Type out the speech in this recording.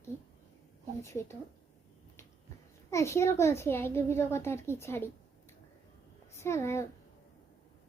কি কিছুই তো। হ্যাঁ, শীতল কথা ছিল, এগের ভিতর কথা আর কি ছাড়ি স্যার।